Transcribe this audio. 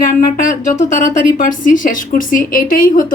রান্নাটা যত তাড়াতাড়ি পারছি শেষ করছি, এটাই হতো।